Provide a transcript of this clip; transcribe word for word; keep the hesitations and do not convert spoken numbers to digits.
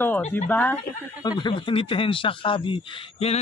Di ba? Magpepenitensya ka, Bi. Yan.